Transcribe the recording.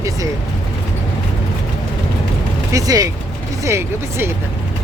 พิเศษ พิเศษ พิเศษก็พิเศษอะ